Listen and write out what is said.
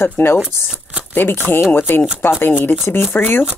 Took notes. They became what they thought they needed to be for you.